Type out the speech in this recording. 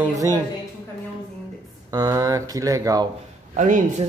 Pra gente um caminhãozinho desse. Ah, que legal. Aline, você